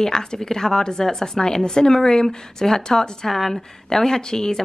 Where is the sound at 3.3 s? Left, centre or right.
Centre.